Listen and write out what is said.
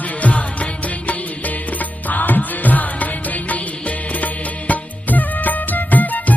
આનંદ નીલે, આજ આનંદ નીલે.